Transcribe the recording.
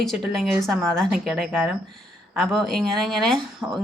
ഒഴിച്ചിട്ടില്ലെങ്കിൽ ഒരു സമാധാനക്കേടേക്കാരം. അപ്പോൾ ഇങ്ങനെ ഇങ്ങനെ.